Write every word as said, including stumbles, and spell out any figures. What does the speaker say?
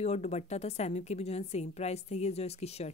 और दुपट्टा था सेमी के भी जो है सेम प्राइस थे। ये जो इसकी शर्ट।